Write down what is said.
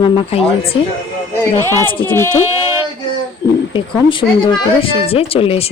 মামা খাইয়েছে। দেখো আজকে কিন্তু পেখম সুন্দর করে সেজে চলে এসেছে।